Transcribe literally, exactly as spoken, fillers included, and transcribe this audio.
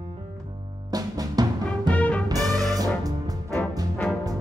(no speech)